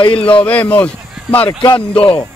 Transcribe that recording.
Ahí lo vemos marcando.